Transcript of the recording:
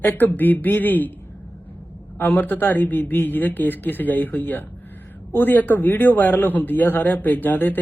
اک بی بی دی، امرت دھاری بی بی جیہدے کیس کی سجائی ہوئی آ، اوہدی اک ویڈیو وائرل ہوندی آ سارے پیجاں تے۔